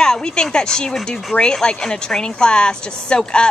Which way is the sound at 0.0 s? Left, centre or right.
Centre.